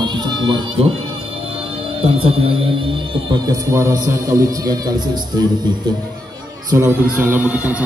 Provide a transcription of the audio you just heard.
Keluarga tansah dengan kebagas kewarasan kawilujengan kalih sedaya beda. Sholawat salam mugi tansah.